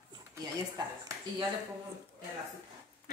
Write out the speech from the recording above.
Y ahí está. Y ya le pongo el azúcar.